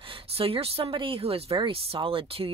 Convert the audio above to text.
So you're somebody who is very solid too.